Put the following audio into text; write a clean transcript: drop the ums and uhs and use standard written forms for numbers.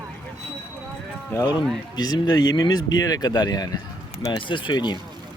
Yavrum bizim de yemimiz bir yere kadar yani. Ben size söyleyeyim.